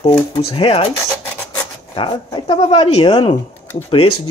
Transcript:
Poucos reais, tá? Aí tava variando o preço de